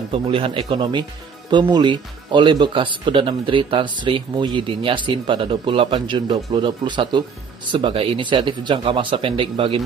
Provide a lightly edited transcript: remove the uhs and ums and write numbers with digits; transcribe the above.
Pemulihan Ekonomi Pemuli oleh bekas Perdana Menteri Tan Sri Muhyiddin Yassin pada 28 Jun 2021 sebagai inisiatif jangka masa pendek bagi.